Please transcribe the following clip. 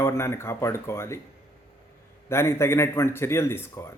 పర్యావరణాన్ని కాపాడుకోవాలి, దానికి తగినటువంటి చర్యలు తీసుకోవాలి.